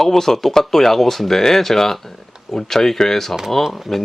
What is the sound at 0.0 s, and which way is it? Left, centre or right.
Speech, centre.